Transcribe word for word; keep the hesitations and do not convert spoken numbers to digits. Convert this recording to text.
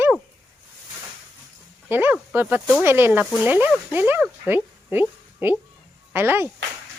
เร็วเร็วเปิดประตูให้เล่นละพุ่นเร็วเร็วเร็วเฮ้ยเฮ้ยเฮ้ยไปเลย